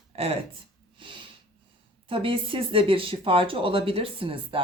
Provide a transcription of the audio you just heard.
Evet. Tabii siz de bir şifacı olabilirsiniz.